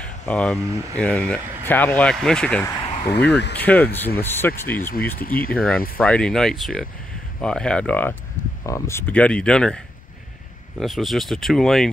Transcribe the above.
In Cadillac, Michigan. When we were kids in the 60s, we used to eat here on Friday nights. We had spaghetti dinner. And this was just a two-lane